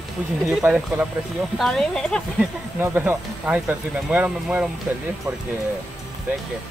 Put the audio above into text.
Uy, yo padezco la presión. No, pero, ay, pero si me muero, me muero feliz porque sé que